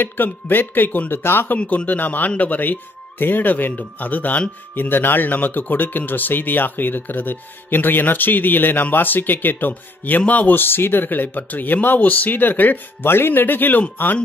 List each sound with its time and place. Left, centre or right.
0.0 s speech: left
1.6 s a man's voice: left
1.9 s speech: left
10.6 s speech: left